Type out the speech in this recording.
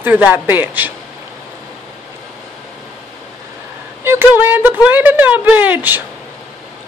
Through that bitch. You can land the plane in that bitch.